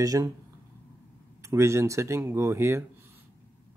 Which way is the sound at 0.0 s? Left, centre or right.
Right.